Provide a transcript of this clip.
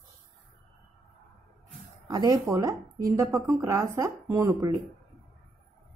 அதே போல் இந்த பக்கம் கிராஸாக 3 புள்ளி.